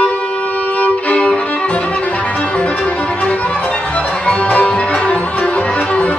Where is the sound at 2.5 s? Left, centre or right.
Left.